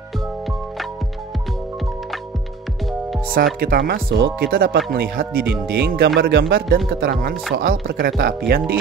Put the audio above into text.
Saat kita masuk, kita dapat melihat di dinding gambar-gambar dan keterangan soal perkeretaapian di